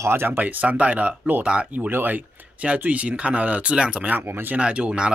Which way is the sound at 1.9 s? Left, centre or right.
Right.